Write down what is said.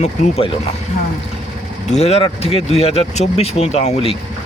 Clue pile না। 2008 থেকে 2024 পর্যন্ত আওয়ামী লীগ।